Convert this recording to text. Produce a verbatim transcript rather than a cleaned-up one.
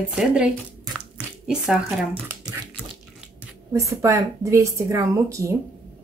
Цедрой и сахаром. Высыпаем двести грамм муки.